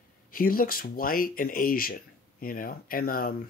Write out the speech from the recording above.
He looks white and Asian, you know? And